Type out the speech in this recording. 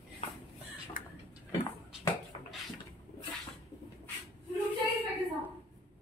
रुक जाइए इंस्पेक्टर साहब।